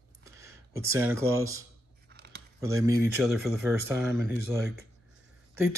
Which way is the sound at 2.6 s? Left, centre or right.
Centre.